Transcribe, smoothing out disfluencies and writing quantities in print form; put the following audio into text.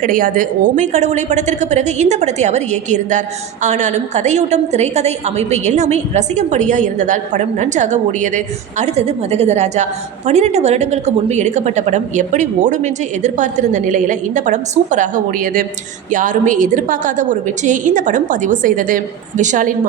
கிடையாது. ஓமை கடவுளை படத்திற்கு பிறகு இந்த படத்தை அவர் இயக்கியிருந்தார். ஆனாலும் கதையோட்டம், திரைக்கதை அமைப்பு எல்லாமே ரசிக்கும்படியா இருந்ததால் படம் நன்றாக ஓடியது. அடுத்தது மதகஜராஜா. 12 வருடங்களுக்கு முன்பு எடுக்கப்பட்ட படம் எப்படி ஓடும் என்று எதிர்பார்த்திருந்த நிலையில இந்த படம் சூப்பராக ஓடியது. யாருமே எதிர்பார்க்காத ஒரு வெற்றியை இந்த படம் பதிவு செய்தது. விஷாலின்.